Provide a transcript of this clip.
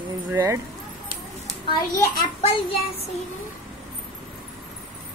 Red. और ये Apple जैसी है।